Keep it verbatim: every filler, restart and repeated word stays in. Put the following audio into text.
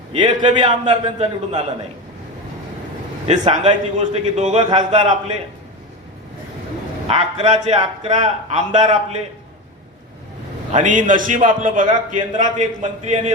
एक बी आमदार त्यांचा निवडून आला नाही. हे सांगायची गोष्ट की दोघं खासदार आपले, अकराचे अकरा आमदार आपले आणि नशीब आपलं बघा, केंद्रात एक मंत्री आणि.